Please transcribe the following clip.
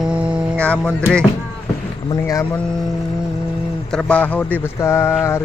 Amon diri. Amo ning amon trabaho di basta.